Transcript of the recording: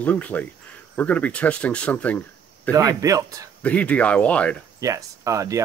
Absolutely. We're going to be testing something that I built. That he DIY'd. Yes, DIY.